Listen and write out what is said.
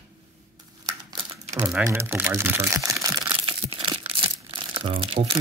I'm a magnet for Wiseman cards. So hopefully.